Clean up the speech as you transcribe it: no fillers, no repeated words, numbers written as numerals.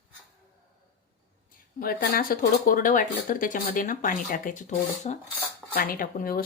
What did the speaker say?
मळताना असं थोडं कोरडं वाटलं तर त्याच्यामध्ये ना पाणी टाकायचं, थोडंसं पाणी टाकून व्यवस्थित.